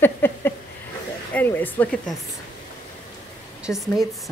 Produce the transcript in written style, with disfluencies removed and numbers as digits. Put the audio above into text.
Anyways, look at this. Just made